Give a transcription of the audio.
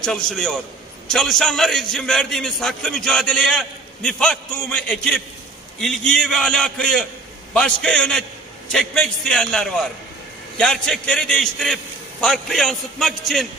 Çalışılıyor. Çalışanlar için verdiğimiz haklı mücadeleye nifak tohumu ekip ilgiyi ve alakayı başka yöne çekmek isteyenler var. Gerçekleri değiştirip farklı yansıtmak için.